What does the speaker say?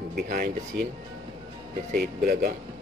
Behind the scene. Sa Eat Bulaga.